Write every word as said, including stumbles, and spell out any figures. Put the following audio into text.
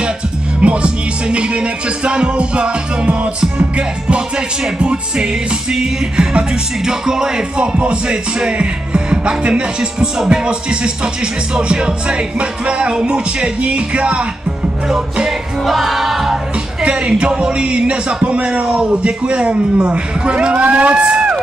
Mocní se nikdy nepřestanou bát o moc. Krev poteče, buď si jistý, ať už si kdokoliv v opozici. Aktem nepřizpůsobivosti si totiž vysloužil cejch mrtvého mučedníka. Pro těch pár, kterým dovolí nezapomenout. Děkujem. Děkujeme vám moc.